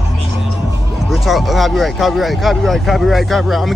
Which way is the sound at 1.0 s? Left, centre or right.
Centre.